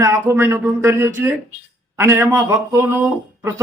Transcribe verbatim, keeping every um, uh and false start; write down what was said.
આખો મહિનો ધૂન કરીએ છીએ અને એમાં ભક્તોનો.